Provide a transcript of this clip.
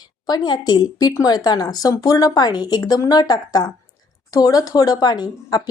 पण यातील पीठ मळताना संपूर्ण पाणी एकदम न टाकता थोडं थोडं पाणी.